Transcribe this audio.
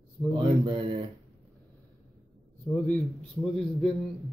Barn burner. Smoothies has been.